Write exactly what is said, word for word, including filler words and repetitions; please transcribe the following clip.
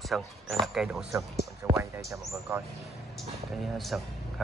Sừng, đây là cây đổ sừng, mình sẽ quay đây cho mọi người coi cái sừng.